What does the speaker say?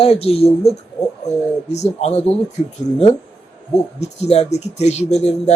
Yıllık bizim Anadolu kültürünün bu bitkilerdeki tecrübelerinden.